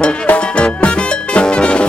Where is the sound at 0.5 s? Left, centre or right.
Left.